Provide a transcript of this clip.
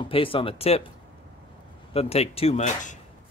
Paste on the tip. Doesn't take too much.